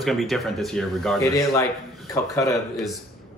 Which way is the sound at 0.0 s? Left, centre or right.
Centre.